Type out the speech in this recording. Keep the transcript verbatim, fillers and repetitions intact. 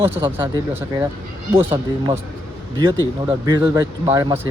મસ્ત શાંતિ દર્શન કર્યા, બહુ શાંતિ, મસ્ત. ભીડ હતી, નો ડાઉટ ભીડ તો ભાઈ બાર માસ.